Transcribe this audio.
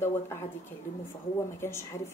دوت قعد يكلمه، فهو ما كانش عارف.